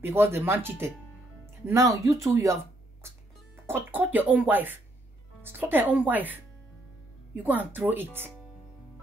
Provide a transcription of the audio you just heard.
Because the man cheated. Now you too, you have cut your own wife, slaughter your own wife. You go and throw it.